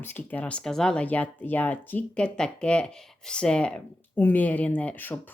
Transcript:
Скільки раз сказала, я тільки таке все умірене, щоб.